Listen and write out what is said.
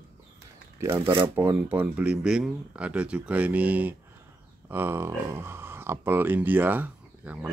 Di antara pohon-pohon belimbing ada juga ini apel India yang.